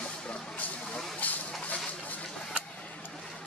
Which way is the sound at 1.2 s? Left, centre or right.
Left.